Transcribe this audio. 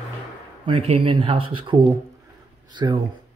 When I came in, the house was cool. So.